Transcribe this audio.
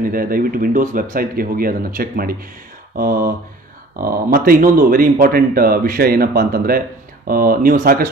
ಇದೆ. ದಯವಿಟ್ಟು ವಿಂಡೋಸ್ ವೆಬ್ಸೈಟ್ಗೆ ಹೋಗಿ ಅದನ್ನು ಚೆಕ್ ಮಾಡಿ. ಮತ್ತು ಇನ್ನೊಂದು ವೆರಿ ಇಂಪಾರ್ಟೆಂಟ್ ವಿಷಯ ಏನಪ್ಪ ಅಂತಂದರೆ, ನೀವು ಸಾಕಷ್ಟು.